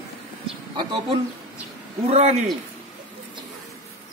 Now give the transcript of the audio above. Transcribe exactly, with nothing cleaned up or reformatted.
Ataupun kurangi.